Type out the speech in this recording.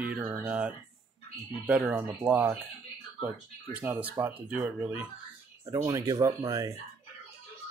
Or not. It'd be better on the block, but there's not a spot to do it really. I don't want to give up my